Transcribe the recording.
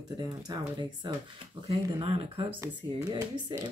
The damn tower they self. Okay, the Nine of Cups is here. Yeah, you sitting.